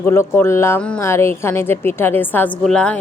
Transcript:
গুলো করলাম। আর এইখানে যে পিঠার এই সাজগুলা।